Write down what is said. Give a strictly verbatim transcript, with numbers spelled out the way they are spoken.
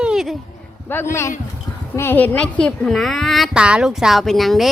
เบิ่งแม่ แม่เห็นในคลิปหั้นนะตาลูกสาวเป็นหยังเด้.